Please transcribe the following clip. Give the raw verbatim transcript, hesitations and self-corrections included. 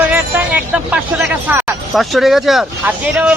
একটা একদম পাঁচশো টাকা ছাড়। পাঁচশো টাকা ছাড়। আর যেটা।